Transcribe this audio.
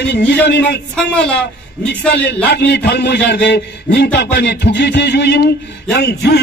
ནི་ཉེ་ཞ་མི་མང་ཚང་མ་ལ་དམིགས་བསལ་ལས་ལག་གཉིས་ཐལ་མོ་སྦྱར་ཏེ་སྙིང་ཐག་པ་ནས་ཐུགས་རྗེ་ཆེ་ཞུ་ཡིན། ཡང་ཇུ།